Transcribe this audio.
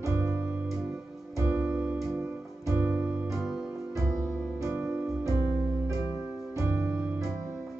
(no speech)